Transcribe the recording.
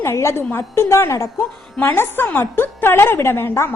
நல்லது மட்டும்தான் நடக்கும். மனசை மட்டும் தளர விட வேண்டாம்.